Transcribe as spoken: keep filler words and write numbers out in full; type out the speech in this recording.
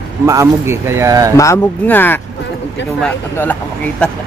Maamog eh, kaya Maamog nga. Hindi ko ma wala akong makita.